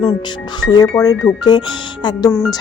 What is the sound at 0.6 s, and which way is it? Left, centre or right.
A woman's voice, centre.